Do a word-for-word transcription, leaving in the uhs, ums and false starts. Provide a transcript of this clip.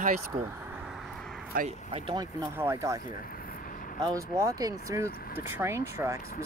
High school. I, I don't even know how I got here. I was walking through the train tracks.